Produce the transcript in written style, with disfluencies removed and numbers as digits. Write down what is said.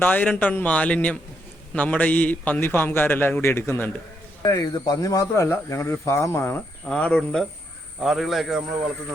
1000 ton മാലിന്യം നമ്മുടെ ഈ പന്നി ഫാംകാരെല്ലാം കൂടി എടുക്കുന്നുണ്ട്. ഇത് പന്നി മാത്രമല്ല, ഞങ്ങളുടെ ഒരു ഫാമാണ്. ആടുണ്ട്, ആടുകളെയൊക്കെ നമ്മൾ വളർത്തുന്നുണ്ട്.